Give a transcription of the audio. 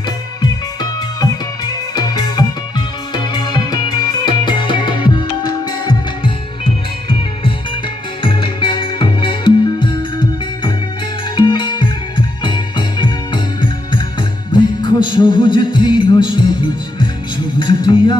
বৃক্ষ সবুজ, তৃণ সবুজ, সবুজ টিয়া।